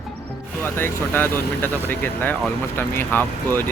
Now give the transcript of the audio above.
तो आता एक छोटा 2 मिनिटाचा ब्रेक घेतला आहे. ऑलमोस्ट आम्ही हाफ.